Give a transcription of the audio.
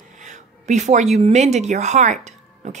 Before you mended your heart.